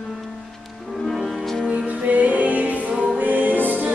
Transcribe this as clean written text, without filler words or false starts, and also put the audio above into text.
We pray for wisdom.